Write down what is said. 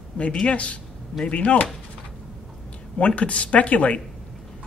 Maybe yes, maybe no. One could speculate.